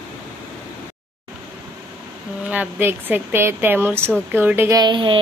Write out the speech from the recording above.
आप देख सकते हैं तैमूर सो के उठ गए हैं।